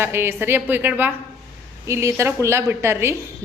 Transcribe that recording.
ಏ ಸರಿಯಪ್ಪು, ಈ ಕಡೆ ಬಾ. ಇಲ್ಲಿ ಈ ಥರ ಕುಲ್ಲ ಬಿಟ್ಟಾರ್ರಿ.